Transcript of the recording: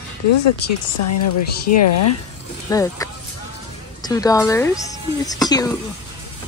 This is a cute sign over here. Look, $2. It's cute.